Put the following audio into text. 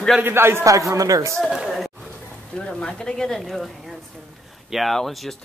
We got to get an ice pack from the nurse. Dude, am I going to get a new hand soon? Yeah, that one's just